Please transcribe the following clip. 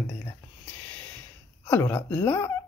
Candele. Allora, la